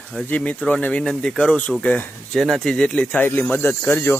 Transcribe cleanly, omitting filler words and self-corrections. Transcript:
હજી મિત્રોને વિનંતી કરું છું કે જેનાથી જેટલી થાય એટલી મદદ કરજો.